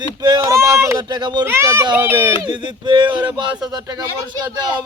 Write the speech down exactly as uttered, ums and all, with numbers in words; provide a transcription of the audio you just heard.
জিতবে ওরা পাঁচ হাজার টাকা পুরস্কার দেওয়া হবে। যে জিতবে ওরা পাঁচ হাজার টাকা পুরস্কার দেওয়া হবে।